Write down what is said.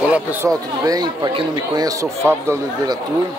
Olá pessoal, tudo bem? Para quem não me conhece, sou o Fábio da Oliveira Tour.